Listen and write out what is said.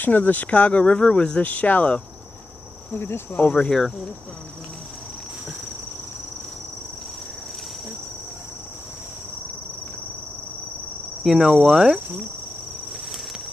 Of the Chicago River was this shallow. Look at this flower. Over here. Look at this flower. You know what? Hmm?